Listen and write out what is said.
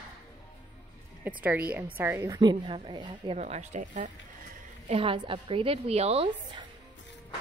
It's dirty. I'm sorry we didn't have it. We haven't washed it yet. It has upgraded wheels.